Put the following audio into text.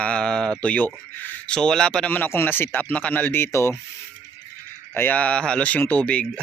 Tuyo. So wala pa naman akong na-set up na kanal dito. Kaya halos yung tubig.